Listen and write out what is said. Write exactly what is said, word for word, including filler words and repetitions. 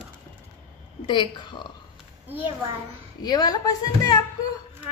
देखो ये वाला, ये वाला पसंद है आपको?